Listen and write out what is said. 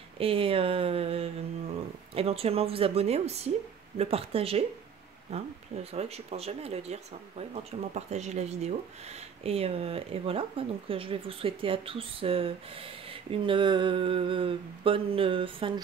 Et éventuellement vous abonner aussi, le partager. Hein, c'est vrai que je pense jamais à le dire ça. Ouais, éventuellement partager la vidéo. Et voilà quoi. Donc je vais vous souhaiter à tous une bonne fin de